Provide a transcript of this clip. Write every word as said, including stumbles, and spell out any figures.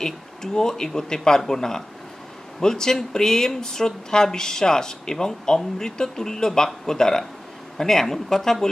একটুও এগোতে পারবো না। বলছেন প্রেম, শ্রদ্ধা, বিশ্বাস এবং অমৃততুল্য বাক্য দ্বারা, মানে এমন কথা।